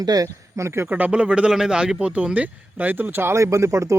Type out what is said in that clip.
అంటే మనకి యొక్క డబ్బుల విడుదల అనేది ఆగిపోతూ ఉంది. రైతులు చాలా ఇబ్బంది పడుతూ.